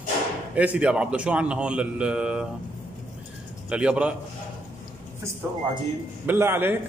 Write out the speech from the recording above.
إيه سيدي أبو عبدو، شو عندنا هون لليبرق؟ فستق وعجين. بالله عليك.